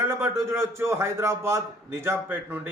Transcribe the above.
Number 2 చూడవచ్చు, హైదరాబాద్ నిజాంపేట్ నుండి.